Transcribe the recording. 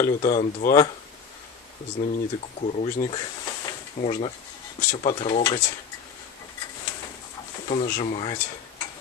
Самолета Ан-2, знаменитый кукурузник. Можно все потрогать, понажимать.